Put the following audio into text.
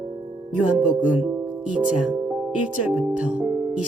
요한복음 2장 1절부터.